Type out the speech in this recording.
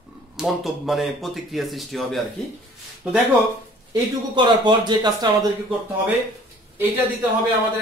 মন্তব্য মানে প্রতিক্রিয়া সৃষ্টি হবে আর কি। তো দেখো এইটুকু করার পর যে কাজটা আমাদেরকে করতে হবে, এইটা দিতে হবে আমাদের।